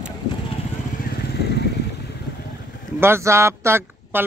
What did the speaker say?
बस आप तक पल।